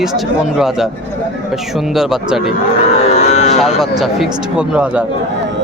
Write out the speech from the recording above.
Fixed 15,000। বেশ সুন্দর বাচ্চাটি, ষাঁড় বাচ্চা, ফিক্সড 15,000।